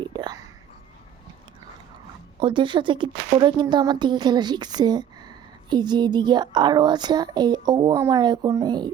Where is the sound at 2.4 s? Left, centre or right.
Centre.